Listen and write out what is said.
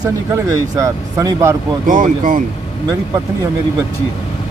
से निकल गई सर शनिवार को। कौन कौन? मेरी पत्नी है, मेरी बच्ची है।